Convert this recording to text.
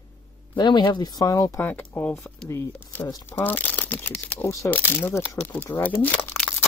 Then we have the final pack of the first part, which is also another Triple Dragon.